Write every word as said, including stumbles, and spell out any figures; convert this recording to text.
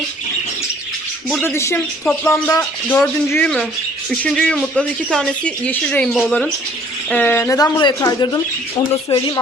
Burada dişim toplamda dördüncüyü mü? Üçüncüyü yumurtladı. İki tanesi yeşil rainbow'ların. Ee, neden buraya kaydırdım? Onu da söyleyeyim.